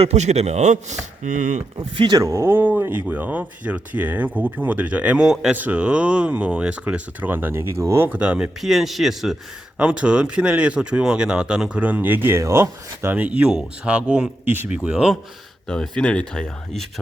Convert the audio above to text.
보시게 되면 P0이고요. P0TM 고급형 모델이죠. MOS 뭐 S클래스 들어간다는 얘기고, 그 다음에 PNCS 아무튼 피넬리에서 조용하게 나왔다는 그런 얘기예요. 그 다음에 25 40 20이고요. 그 다음에 피넬리 타이어.